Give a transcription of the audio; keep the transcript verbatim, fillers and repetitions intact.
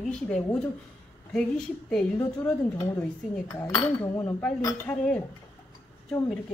백이십에 오, 백이십 대 일로 줄어든 경우도 있으니까 이런 경우는 빨리 차를 좀 이렇게.